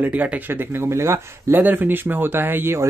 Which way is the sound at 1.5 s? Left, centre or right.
Right.